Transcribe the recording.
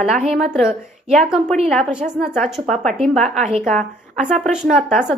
आहे. मात्र या कंपनीला प्रशासनाचा छुपा पाठिंबा आहे का, असा प्रश्न आता.